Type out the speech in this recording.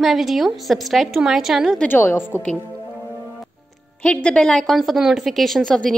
My video, subscribe to my channel, The Joy of Cooking. Hit the bell icon for the notifications of the new.